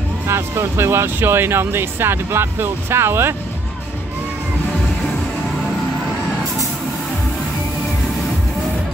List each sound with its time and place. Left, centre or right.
0.3 s speech: right